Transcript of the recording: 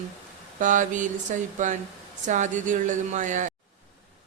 ഭാവിയിൽ സഹിപ്പാൻ സാധ്യതയുള്ളതുമായ.